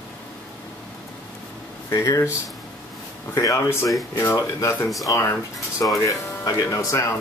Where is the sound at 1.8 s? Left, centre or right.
Left.